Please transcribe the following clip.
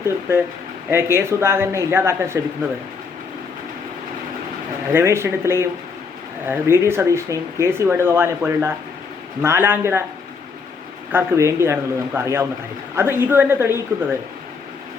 തീർത്ത് കെ സുധാകരനെ ഇല്ലാതാക്കാൻ ശ്രമിക്കുന്നത് രമേശ് ചെന്നിത്തലയും VD സതീഷിനെയും KC വേണുഗോപാലിനെ പോലുള്ള നാലാംകിടക്കാർക്ക് വേണ്ടിയാണെന്നുള്ളത് നമുക്ക് അറിയാവുന്ന കാര്യമാണ്. ഇത് തന്നെ തെളിയിക്കുന്നത്.